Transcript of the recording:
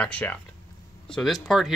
Shaft. So this part here.